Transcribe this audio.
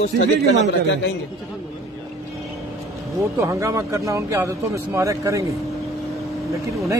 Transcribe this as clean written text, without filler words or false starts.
स्थगित करना पड़ा, क्या कहेंगे? वो तो हंगामा करना उनकी आदतों में शुमार करेंगे, लेकिन उन्हें।